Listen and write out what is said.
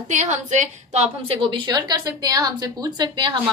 हैं हमसे, तो आप हमसे वो भी शेयर कर सकते हैं, हमसे पूछ सकते हैं, हम।